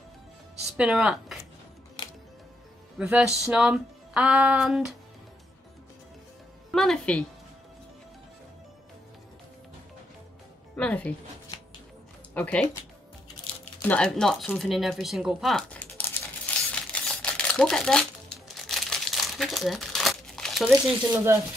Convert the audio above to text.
Spinarak, Reverse Snom, and Manaphy. Manaphy. Okay. Not something in every single pack. We'll get there. We'll get there. So this is another